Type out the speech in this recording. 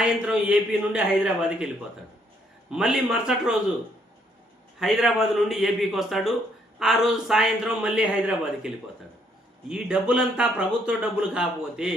సాయంత్రం ఏపీ నుండి హైదరాబాద్కి వెళ్ళిపోతాడు. మళ్ళీ మరుసటి రోజు హైదరాబాద్ నుండి ఏపీకి వస్తాడు. ఆ రోజు సాయంత్రం మళ్ళీ హైదరాబాద్కి వెళ్ళిపోతాడు. ఈ డబ్బులంతా ప్రభుత్వ డబ్బులు కాకపోతే.